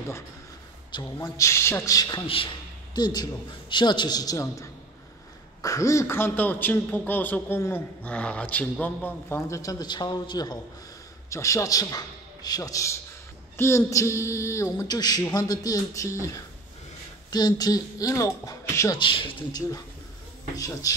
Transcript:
的，走，我们下去看一下电梯楼，下去是这样的，可以看到金浦高速公路啊，景观棒，房子真的超级好。叫下去吧，下去。电梯，我们最喜欢的电梯，电梯一楼下去，电梯楼下去。